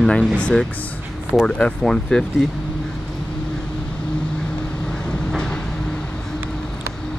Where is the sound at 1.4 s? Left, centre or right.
Centre.